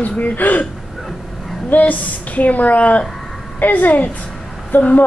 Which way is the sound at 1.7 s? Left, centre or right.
Left.